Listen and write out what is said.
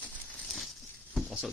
Also,